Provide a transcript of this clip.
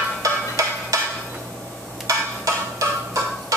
(no speech)